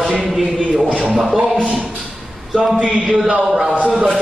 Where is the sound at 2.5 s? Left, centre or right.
Centre.